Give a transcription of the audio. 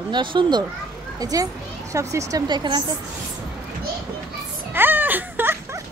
না সুন্দর, এই যে সব সিস্টেমটা এখানে আছে।